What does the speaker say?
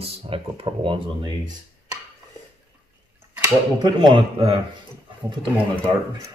I've got purple ones on these. But we'll put them on a dart.